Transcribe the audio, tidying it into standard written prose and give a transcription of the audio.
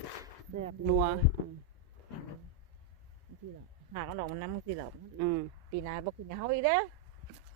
แซ่บนัว ที่เราหากเอาดอกมันน้ำที่เรา อืม ปีหน้าบ่ขึ้นให้เฮาอีกเด้อ